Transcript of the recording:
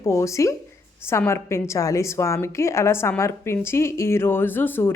పోసి సమర్పించాలి స్వామికి. అలా సమర్పించి ఈరోజు.